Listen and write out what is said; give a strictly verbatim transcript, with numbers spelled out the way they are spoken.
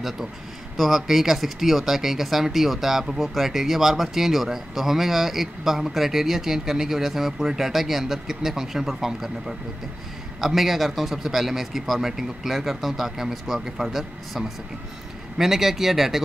तो तो कहीं का सिक्सटी होता है, कहीं का सेवेंटी होता है। आप वो क्राइटेरिया बार बार चेंज हो रहा है, तो हमें एक बार हम क्राइटेरिया चेंज करने की वजह से हमें पूरे डाटा के अंदर कितने फंक्शन परफॉर्म करने पड़ रहे होते हैं। अब मैं क्या करता हूँ, सबसे पहले मैं इसकी फॉर्मेटिंग को क्लियर करता हूँ ताकि हम इसको आगे फर्दर समझ सकें। मैंने क्या किया, डाटे को।